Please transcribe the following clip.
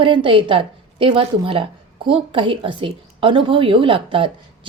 पर्यंत येतात तेव्हा तुम्हाला खूप काही असे अनुभव येऊ लागतात.